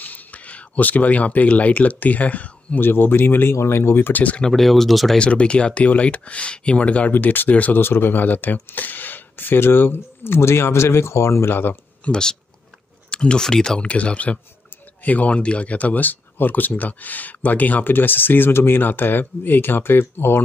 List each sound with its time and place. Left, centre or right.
0.0 s speech: left
2.8 s speech: left
4.1 s speech: left
4.6 s speech: centre
5.1 s speech: left
7.1 s speech: left
7.8 s speech: left
11.5 s speech: left
12.0 s speech: centre
13.1 s a sound: left
13.4 s speech: centre
13.8 s speech: left